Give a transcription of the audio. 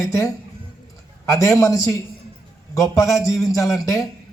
అయితే అదే మనిషి గొప్పగా జీవించాలంటే.